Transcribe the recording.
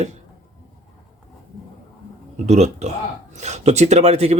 দূরত্ব। তো চিত্রাবাড়ি থেকে।